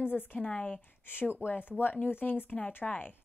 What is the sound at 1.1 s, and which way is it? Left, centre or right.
Speech, left.